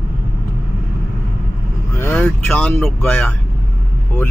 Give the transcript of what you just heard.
चांद रुक गया है।